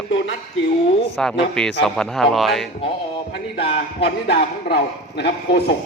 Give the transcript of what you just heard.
โดนัทจิ๋ว สร้างเมื่อปี 2500 ผอพนิดาพรนิดาของเรานะครับโฆษก